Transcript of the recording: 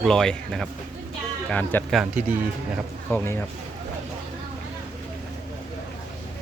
ลอยนะครับ การจัดการที่ดีนะครับคอกนี้ครับ